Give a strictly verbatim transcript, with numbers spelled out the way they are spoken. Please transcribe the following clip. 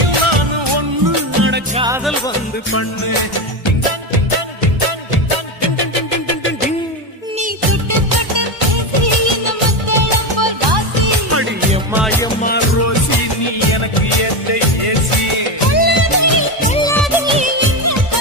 நானு ஒண்ணு அட காதல் வந்து பண்ணு. நீ தொட்டு தொட்டு பேசி இந்த மக்களும் போல் வாசி. அடி எம்மா எம்மா ரோசி, நீ எனக்கு ஏத்த ஏசி. கொள்ளாதே, கொள்ளாதே.